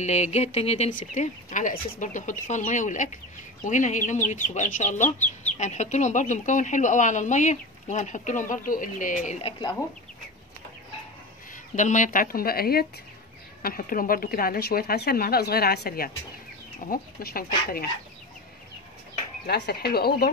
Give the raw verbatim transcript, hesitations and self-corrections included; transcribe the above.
الجهة التانية دي أنا سبتها على أساس برضه أحط فيها المية والأكل، وهنا هيناموا ويطفوا بقى ان شاء الله. هنحط لهم برضه مكون حلو قوي على المية، وهنحط لهم برضه الأكل اهو. ده المية بتاعتهم بقى اهيت. هنحط لهم برضه كده عليها شوية عسل، معلقه صغيرة عسل يعني اهو، مش هنكتر يعني. العسل حلو قوي برضه.